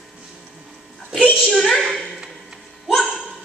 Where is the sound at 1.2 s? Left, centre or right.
Centre.